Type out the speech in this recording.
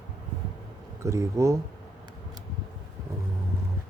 그리고